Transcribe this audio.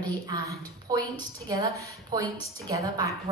And point together, point together, back.